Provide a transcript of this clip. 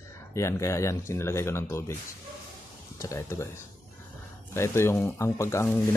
Ayan, kaya yan, sinilagay ko ng tubig. Tsaka ito guys. Kaya ito yung ang.